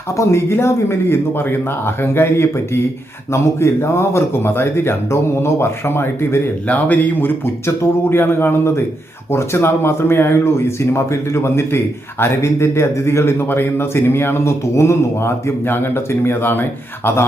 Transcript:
അപ്പോൾ നിഖില വിമൽ എന്ന് പറയുന്ന അഹങ്കാരിയെ പറ്റി നമുക്ക് എല്ലാവർക്കും, അതായത് രണ്ടോ മൂന്നോ വർഷമായിട്ട് ഇവരെ എല്ലാവരെയും ഒരു പുച്ഛത്തോടു കൂടിയാണ് കാണുന്നത്. കുറച്ച് നാൾ മാത്രമേ ആയുള്ളൂ ഈ സിനിമാ ഫീൽഡിൽ വന്നിട്ട്. അരവിന്ദന്റെ അതിഥികൾ എന്ന് പറയുന്ന സിനിമയാണെന്ന് തോന്നുന്നു ആദ്യം ഞാൻ കണ്ട സിനിമ അതാണ്.